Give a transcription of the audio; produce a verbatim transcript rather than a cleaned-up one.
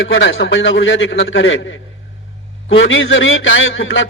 गायकवाड आहे, संभाजी नागोरजे आहेत, एकनाथ खारे आहेत. कोणी जरी काय कुठला.